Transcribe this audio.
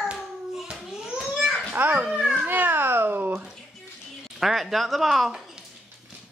Oh no. All right, dunk the ball.